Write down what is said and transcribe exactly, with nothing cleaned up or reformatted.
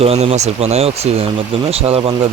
ধরনের মাছের পোনাই অক্সিজেনের মাধ্যমে সারা বাংলাদেশ।